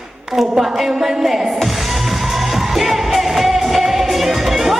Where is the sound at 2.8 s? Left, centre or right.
Centre.